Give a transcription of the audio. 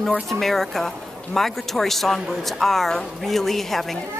North America, migratory songbirds are really having